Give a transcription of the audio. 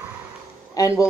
And we'll